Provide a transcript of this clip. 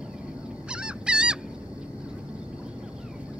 (no speech)